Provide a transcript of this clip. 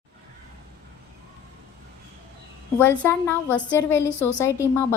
વલસાડના વસ્યરવેલી સોસાયટીમાં.